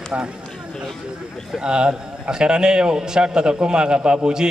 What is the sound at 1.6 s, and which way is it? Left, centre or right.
A man's voice, right.